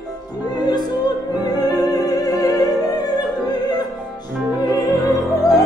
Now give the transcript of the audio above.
Ты.